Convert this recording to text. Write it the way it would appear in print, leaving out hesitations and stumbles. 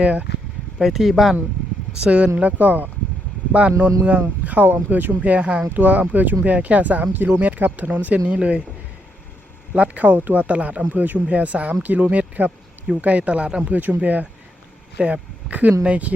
ไปที่บ้านเซินแล้วก็ บ้านโนนเมืองเข้าอำเภอชุมแพห่างตัวอำเภอชุมแพแค่ 3 กิโลเมตรครับถนนเส้นนี้เลย ลัดเข้าตัวตลาดอำเภอชุมแพ3 กิโลเมตรครับอยู่ใกล้ตลาดอำเภอชุมแพ แต่ขึ้นในเข